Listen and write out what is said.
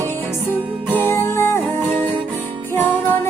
စုခင်လန်း ချောင်းတော်န